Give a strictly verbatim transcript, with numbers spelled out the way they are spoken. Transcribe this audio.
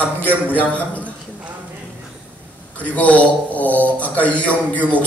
감개무량합니다. 그리고 어, 아까 이영규 목